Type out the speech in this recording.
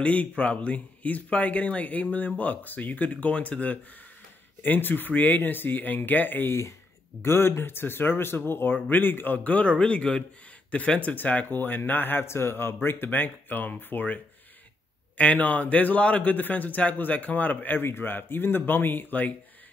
League probably. He's probably getting like $8 million. So you could go into free agency and get a good to serviceable or really a good or really good defensive tackle and not have to break the bank for it. And there's a lot of good defensive tackles that come out of every draft. Even the bummy, like,